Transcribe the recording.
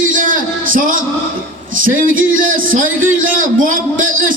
Sevgiyle, saygıyla, muhabbetle.